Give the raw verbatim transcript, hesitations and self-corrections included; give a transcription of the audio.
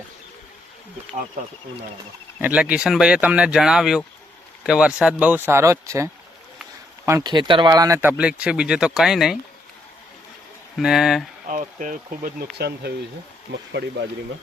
આવતા ઉનાળામાં. એટલે કિશનભાઈએ તમને જણાવ્યું કે વરસાદ બહુ સારો જ છે, પણ ખેતરવાળાને તકલીફ છે, બીજું તો કંઈ નહીં. ને આ વખતે ખૂબ જ નુકસાન થયું છે મગફળી બાજરીમાં.